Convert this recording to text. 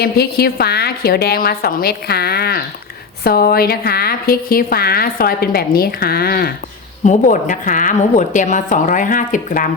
พริกชี้ฟ้าเขียวแดงมา 2 เม็ดค่ะ ซอยนะคะพริกชี้ฟ้าซอยเป็นแบบนี้ค่ะ หมูบดนะคะ หมูบดเตรียมมา 250 กรัม